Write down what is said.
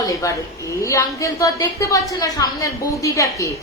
এবার এই আঙ্কেল তো আর দেখতে পাচ্ছে না সামনের বৌদিটাকে।